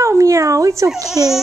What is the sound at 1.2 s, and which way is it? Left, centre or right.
Baby cry, right.